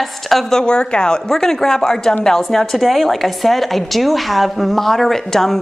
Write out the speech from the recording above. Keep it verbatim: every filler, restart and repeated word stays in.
Rest of the workout. We're gonna grab our dumbbells. Now today, like I said, I do have moderate dumbbells.